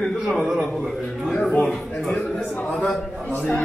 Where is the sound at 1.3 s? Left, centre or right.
Left.